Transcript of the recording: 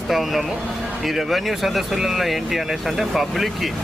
ఉన్నాము. ఈ రెవెన్యూ సదస్సులలో ఏంటి అనేసి అంటే పబ్లిక్కి.